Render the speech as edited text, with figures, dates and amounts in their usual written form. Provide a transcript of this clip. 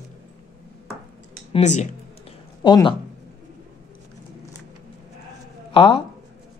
مزيان. On a A.